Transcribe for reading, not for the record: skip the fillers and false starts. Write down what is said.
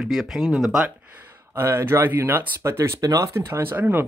Be a pain in the butt, drive you nuts. But there's been oftentimes, I don't know.